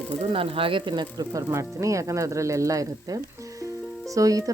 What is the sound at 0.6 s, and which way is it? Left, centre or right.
Speech, right.